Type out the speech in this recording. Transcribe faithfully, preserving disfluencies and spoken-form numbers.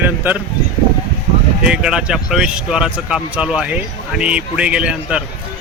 नंतर हे गडाच्या प्रवेशद्वाराचं काम चालू आहे आणि पुढे गेल्यानंतर.